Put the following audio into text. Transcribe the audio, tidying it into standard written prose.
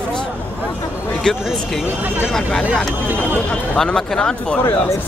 Ägyptens ging, waren immer keine Antworten da.